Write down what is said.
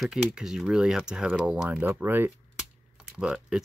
Tricky because you really have to have it all lined up right, but